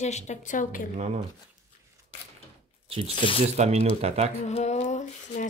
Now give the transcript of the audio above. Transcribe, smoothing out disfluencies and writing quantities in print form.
Zjeść tak całkiem. No, no. Czyli 40 minuta, tak? Oho, na.